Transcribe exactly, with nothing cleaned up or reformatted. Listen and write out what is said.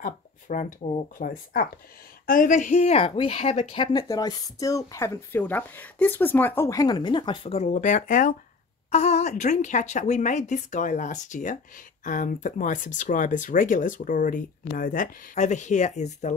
Up front or close up. Over here we have a cabinet that I still haven't filled up. This was my, oh, hang on a minute, I forgot all about our ah, dream catcher. We made this guy last year, um, but my subscribers, regulars, would already know that. Over here is the